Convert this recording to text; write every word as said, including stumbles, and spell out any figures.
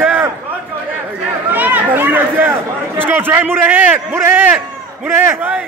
Jab. Come on, look at that jab. Let's go, Dre. Move the head. Move the head. Move the head.